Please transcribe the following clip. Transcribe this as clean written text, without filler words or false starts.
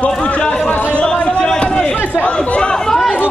Стоп, учасник! Стоп, учасник!